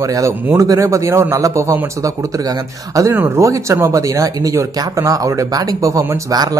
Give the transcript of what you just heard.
யாதவ் 3 பேருமே பார்த்தீங்கன்னா ஒரு நல்ல பெர்ஃபார்மன்ஸ் தான் கொடுத்துருக்காங்க. அதுல நம்ம ரோஹித் சர்மா பார்த்தீங்கன்னா இன்னைக்கு ஒரு கேப்டனா அவருடைய பேட்டிங் பெர்ஃபார்மன்ஸ் வேற.